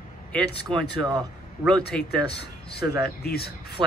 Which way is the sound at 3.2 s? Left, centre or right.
Left.